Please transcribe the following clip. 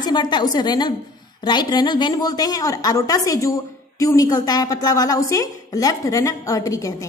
से बढ़ता है उसे right renal when बोलते हैं, और एरोटा से जो ट्यूब निकलता है पतला वाला उसे left renal artery कहते हैं।